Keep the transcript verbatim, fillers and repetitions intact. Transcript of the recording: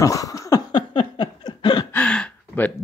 But